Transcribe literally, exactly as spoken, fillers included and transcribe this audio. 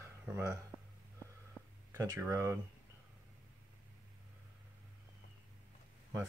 From a country road. My